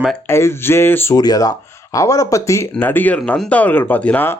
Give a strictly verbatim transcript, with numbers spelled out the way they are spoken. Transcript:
நம்ம S J Surya தான். அவரை பற்றி நடிகர் நந்தா அவர்கள் பார்த்தீங்கன்னா.